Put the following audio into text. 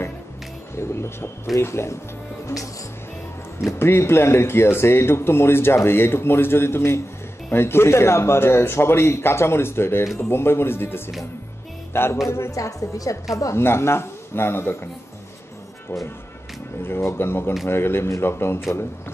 এগুলো সব pre planned. Pre প্ল্যান্ডের কি আছে? এইটুক তো মরিচ যাবে। এইটুক মরিচ যদি তুমি মানে তুমি খেতে না পারো। সবারই কাঁচা মরিচ তো এটা, এটা তো বোম্বাই মরিচ দিতেছি না আমি। তারপরে আছে বিষাদ খাবা? না। না। না না, দরকার নেই। পরে এই যে অজ্ঞান মজ্ঞান হয়ে গেলে এমনি লকডাউন চলে।